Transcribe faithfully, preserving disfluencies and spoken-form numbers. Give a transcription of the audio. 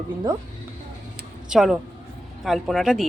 গোবিন্দ, চলো আলপনাটা দিয়ে।